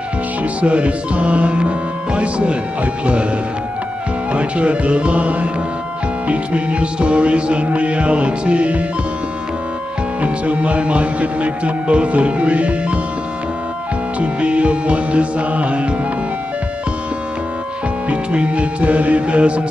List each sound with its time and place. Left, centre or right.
0.4 s music: right
4.3 s music: right
10.2 s music: right
14.2 s music: right
18.1 s music: right